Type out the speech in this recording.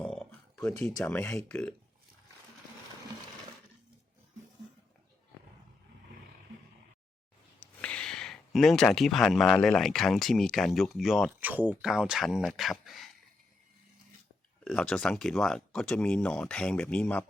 เพื่อที่จะไม่ให้เกิด เนื่องจากที่ผ่านมาหลาย ๆ ครั้งที่มีการยกยอดโชค9ชั้นนะครับ เราจะสังเกตว่าก็จะมีหน่อแทงแบบนี้มา